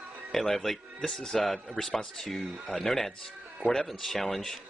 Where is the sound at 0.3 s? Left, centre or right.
Centre.